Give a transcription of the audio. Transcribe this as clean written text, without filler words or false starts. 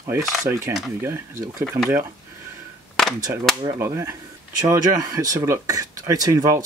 Oh yes, so you can. Here we go. As the little clip comes out, you can take the roller out like that. Charger, let's have a look. 18 volts.